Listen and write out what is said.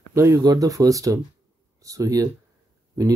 Now you got the first term. So here we need